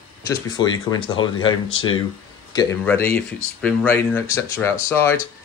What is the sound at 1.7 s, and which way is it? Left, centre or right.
Speech, left.